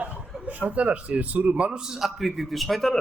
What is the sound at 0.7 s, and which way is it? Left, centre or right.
Speech, right.